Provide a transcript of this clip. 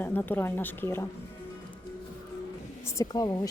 Натуральна шкіра. З цікавого.